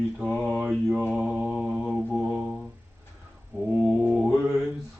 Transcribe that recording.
Ява, Огонь.